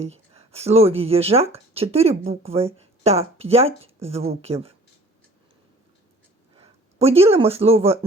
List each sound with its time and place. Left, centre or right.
0.0 s speech: right
6.6 s speech: centre